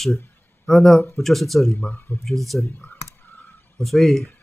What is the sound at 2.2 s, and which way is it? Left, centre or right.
Speech, centre.